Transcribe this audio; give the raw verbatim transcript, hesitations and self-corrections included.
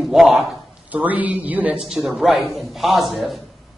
Walk three units to the right in positive.